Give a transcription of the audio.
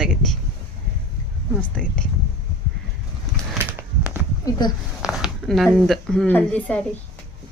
ಆಗೈತಿ, ಮಸ್ತ್ ಆಗೈತಿ. ಇದು ನಂದು. ಹಲ್ದಿ ಸ್ಯಾರಿ.